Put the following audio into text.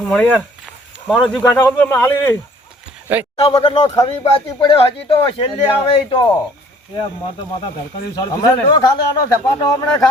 મળે યાર, મારો જીવ ગાંઠા વગર હાલી રહી. વગરનો ખવી બાકી પડ્યો હજી તો છેલ્લે આવે ઈ તો. એ માર તો માથા ધડકન સારું. હમણાં તો ખાલી આનો ઝપાટો હમણાં.